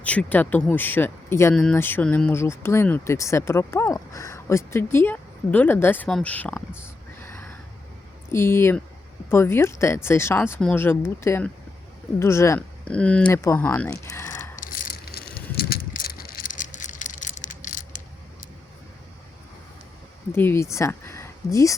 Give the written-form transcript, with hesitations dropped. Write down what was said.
Відчуття того, що я ні на що не можу вплинути, все пропало, ось тоді доля дасть вам шанс. І повірте, цей шанс може бути дуже непоганий. Дивіться, дійсно.